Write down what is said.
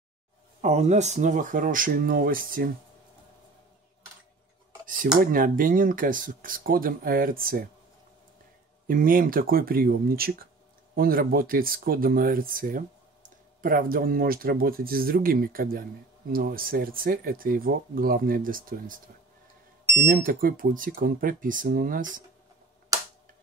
А у нас снова хорошие новости. Сегодня обмененка с кодом ARC. Имеем такой приемничек. Он работает с кодом ARC. Правда, он может работать и с другими кодами, но с ARC это его главное достоинство. Имеем такой пультик, он прописан у нас.